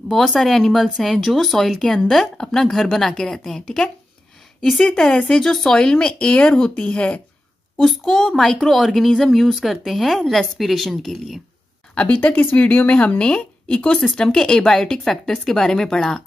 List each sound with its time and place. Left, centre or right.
0.3 s speech: centre
4.9 s speech: centre
7.8 s speech: centre
11.9 s a woman's voice: left